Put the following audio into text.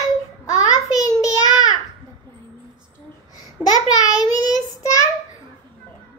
Of India. The Prime Minister.